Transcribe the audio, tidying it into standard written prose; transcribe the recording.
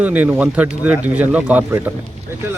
నేను 133 డివిజన్లో కార్పొరేటర్ని.